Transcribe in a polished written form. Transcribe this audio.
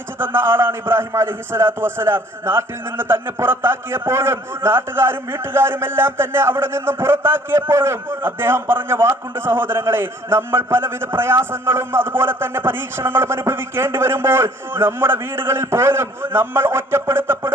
തന്ന ആളാണ് ഇബ്രാഹിം അലൈഹി സ്വലാത്തു വസ്സലാം. നാട്ടിൽ നിന്ന് തന്നെ പുറത്താക്കിയപ്പോഴും നാട്ടുകാരും വീട്ടുകാരും എല്ലാം തന്നെ അവിടെ നിന്നും പുറത്താക്കിയപ്പോഴും അദ്ദേഹം പറഞ്ഞ വാക്കുണ്ട് സഹോദരങ്ങളെ, നമ്മൾ പലവിധ പ്രയാസങ്ങളും അതുപോലെ തന്നെ പരീക്ഷണങ്ങളും അനുഭവിക്കേണ്ടി വരുമ്പോൾ നമ്മുടെ വീടുകളിൽ പോലും നമ്മൾ ഒറ്റപ്പെടുത്തപ്പെടും.